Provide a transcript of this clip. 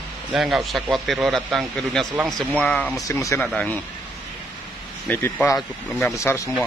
Ya, nggak usah khawatir lo datang ke Dunia Selang, semua mesin-mesin ada. Ini pipa cukup lumayan besar semua.